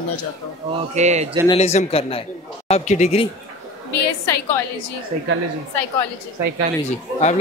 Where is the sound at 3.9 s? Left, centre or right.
Left.